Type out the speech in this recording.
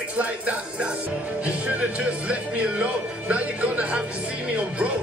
Like that. You should have just left me alone. Now you're gonna have to see me on road.